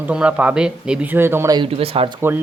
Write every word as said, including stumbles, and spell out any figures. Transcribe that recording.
তোমরা পাবে, এ বিষয়ে তোমরা ইউটিউবে সার্চ করলে।